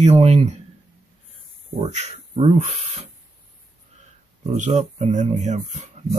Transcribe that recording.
Ceiling, porch roof goes up, and then we have